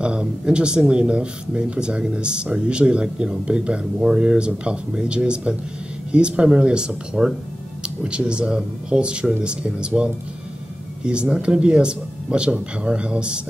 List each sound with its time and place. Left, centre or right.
0.0 s speech: right